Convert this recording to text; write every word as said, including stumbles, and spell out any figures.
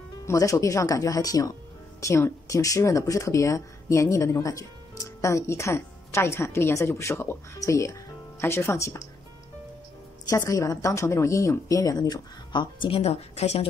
抹在手臂上感觉还挺挺挺湿润的，不是特别黏腻的那种感觉。但一看，乍一看这个颜色就不适合我，所以还是放弃吧。下次可以把它当成那种阴影边缘的那种。好，今天的开箱就。